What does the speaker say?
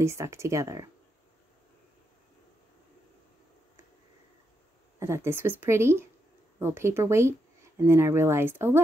Stuck together. I thought this was pretty, little paperweight, and then I realized, oh look,